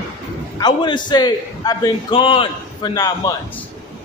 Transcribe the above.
I wouldn't say I've been gone for 9 months.